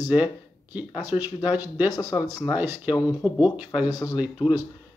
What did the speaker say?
É que a assertividade dessa sala de sinais, que é um robô que faz essas leituras.